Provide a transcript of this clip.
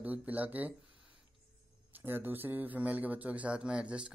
दूध पिला के या दूसरी फीमेल के बच्चों के साथ में एडजस्ट।